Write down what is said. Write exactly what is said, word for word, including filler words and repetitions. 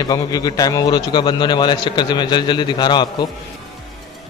पाऊँगा क्योंकि time over हो चुका है, बंद होने वाला है। इस चक्कर से मैं जल्दी जल्दी दिखा रहा हूँ आपको।